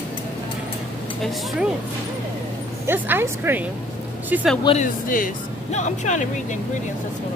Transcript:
It's true. It's ice cream. She said, what is this? No, I'm trying to read the ingredients. That's what.